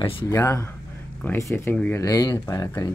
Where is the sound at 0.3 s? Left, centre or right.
Left.